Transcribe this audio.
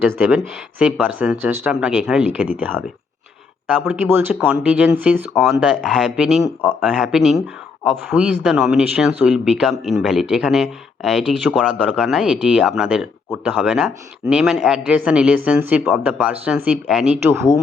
দেবেন, সেই পার্সেন্টেজটা আপনাকে এখানে লিখে দিতে হবে। তারপর কি বলছে? Contingencies on the happening of which the nominations will become invalid. এখানে এটি কিছু করার দরকার নাই, এটি আপনাদের করতে হবে না। Name and address and relationship of the persons, if any, to whom.